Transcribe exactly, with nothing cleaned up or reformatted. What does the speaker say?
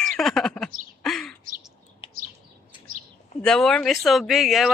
The worm is so big. I